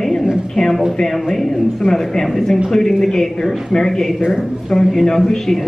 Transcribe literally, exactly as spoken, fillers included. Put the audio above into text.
And the Campbell family and some other families, including the Gaithers, Mary Gaither. Some of you know who she is.